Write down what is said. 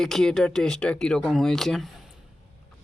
দেখি এটা টেস্টটা কীরকম হয়েছে।